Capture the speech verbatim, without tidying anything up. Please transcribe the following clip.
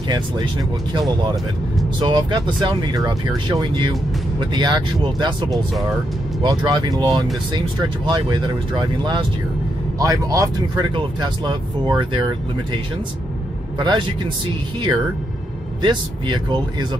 Cancellation, it will kill a lot of it. So I've got the sound meter up here showing you what the actual decibels are while driving along the same stretch of highway that I was driving last year. I'm often critical of Tesla for their limitations, but as you can see here, this vehicle is